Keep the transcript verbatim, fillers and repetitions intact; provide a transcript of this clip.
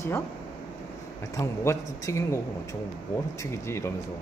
아니, 닭 모가지 튀기는 거 보고 저거 뭐하러 튀기지 이러면서.